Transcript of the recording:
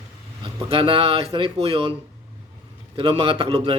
At pagka naayos na rin po yun, ito ang mga taklob na.